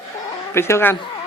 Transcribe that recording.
ไปเที่ยวกัน